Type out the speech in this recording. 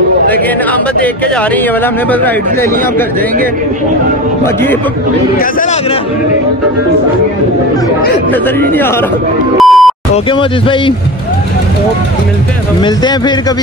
लेकिन हम बस देख के जा रहे हैं, ये वाला हमने बस राइड ले ली, अब घर जाएंगे। बाकी कैसा लग रहा है? नजर ही नहीं आ रहा। ओके मोजिस भाई, मिलते हैं फिर कभी।